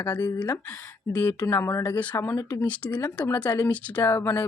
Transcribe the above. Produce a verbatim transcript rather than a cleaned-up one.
ঢাকা দিয়ে দিলাম। দিয়ে একটু নামানোর আগে সামান্য একটু মিষ্টি দিলাম। তোমরা চাইলে মিষ্টিটা মানে।